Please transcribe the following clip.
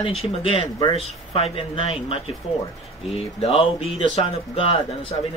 Him again, verse 5 and 9, Matthew 4. If thou be the Son of God, ano sabi?